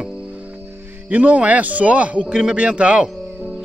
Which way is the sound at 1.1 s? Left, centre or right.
Centre.